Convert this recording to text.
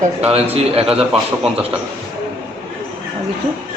Currency 1550 টাকা। আর কিছু?